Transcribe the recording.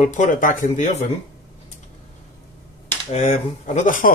We'll put it back in the oven. Another half.